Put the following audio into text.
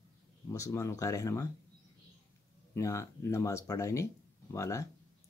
मुसलमानों का रहनुमा या नमाज़ पढ़ाने वाला।